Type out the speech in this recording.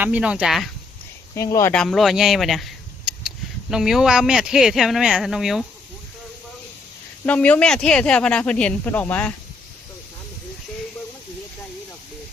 พี่น้องจ๋า ยังล้อดำล้อใหญ่มาเนี่ย น้องมิวว่าแม่เท่แท้นะแม่น้องมิว น้องมิวแม่เท่แท้พะนะเพิ่นเห็นเพิ่นออกมา ต้องถามหูเติงเบิ่งมันสิเฮ็ดได้อยู่ดอกเบิด